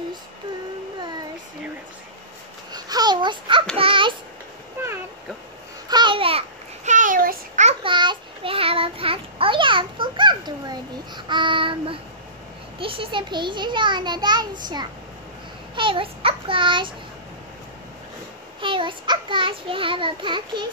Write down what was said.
Hey, what's up, guys? Go. Hey, what's up, guys? We have a pack. Oh yeah, I forgot already. This is a pieces on the dinosaur. Hey, what's up, guys? Hey, what's up, guys? We have a package.